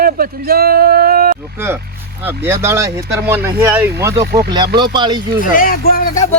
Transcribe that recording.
ભત્રીજો. જોકે આ બે દાડા હેતરમાં નહીં આવી, એમાં તો કોક લેબડો પાડી ગયું છે. એ ગોળ કાકા.